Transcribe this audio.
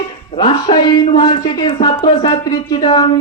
রাজশাহী ইউনিভার্সিটির ছাত্রছাত্রী চিটাগং।